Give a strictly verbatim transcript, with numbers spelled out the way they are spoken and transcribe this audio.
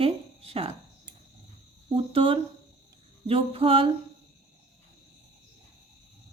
সাত। উত্তর যোগফল।